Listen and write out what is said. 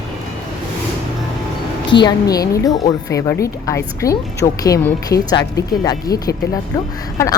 কিয়ান নিয়ে নিল ওর favourite ice cream, চোখে মুখে চারদিকে লাগিয়ে খেতে লাগলো। আর